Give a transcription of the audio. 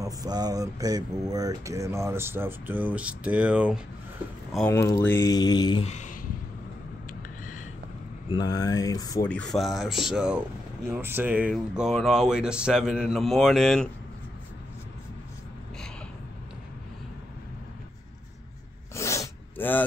Filing paperwork and all the stuff through. Still only 9:45, so you know what I'm saying, going all the way to 7 in the morning.